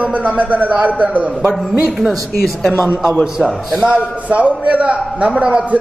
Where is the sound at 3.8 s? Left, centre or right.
Right.